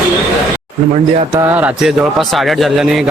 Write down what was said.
म्हणजे आता रात्री जवळपास 8:30 झाले आणि.